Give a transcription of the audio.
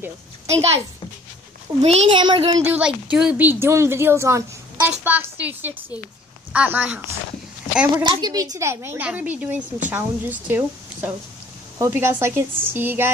And guys, me and him are going to be doing videos on Xbox 360 at my house. And we're gonna be today, right now. We're gonna be doing some challenges too. So hope you guys like it. See you guys.